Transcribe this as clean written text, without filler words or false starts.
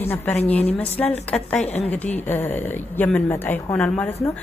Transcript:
የነበረኝ ይህን ይመስላል። ቀጣይ እንግዲህ የምንመጣ ይሆናል ማለት ነው።